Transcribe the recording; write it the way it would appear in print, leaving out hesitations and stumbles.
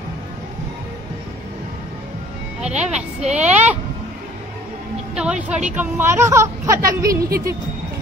अरे वैसे टोल थोड़ी कम मारो, पतंग भी नहीं थी।